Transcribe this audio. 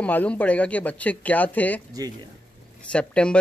मालूम पड़ेगा कि बच्चे क्या थे। जी जी। सितंबर।